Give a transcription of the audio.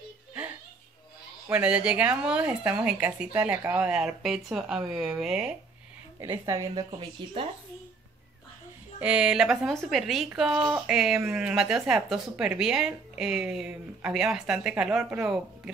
Bueno, ya llegamos, estamos en casita, le acabo de dar pecho a mi bebé. Él está viendo comiquitas. La pasamos súper rico, Mateo se adaptó súper bien, había bastante calor, pero